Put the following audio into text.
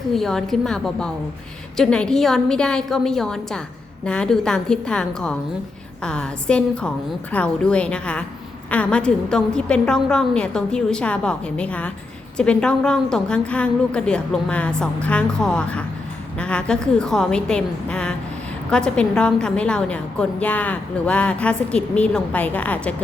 คือย้อนขึ้นมาเบาๆ จุดไหนที่ย้อนไม่ได้ก็ไม่ย้อนจ้ะนะดูตามทิศทางของ เส้นของเคราด้วยนะคะ มาถึงตรงที่เป็นร่องๆเนี่ยตรงที่อุชาบอกเห็นไหมคะ จะเป็นร่องๆตรงข้างๆ ลูกกระเดือกลงมาสองข้างคอค่ะนะคะ ก็คือคอไม่เต็มนะคะก็จะเป็นร่องทำให้เราเนี่ยกลยากหรือว่าถ้าสะกิดมีดลงไปก็อาจจะเกิด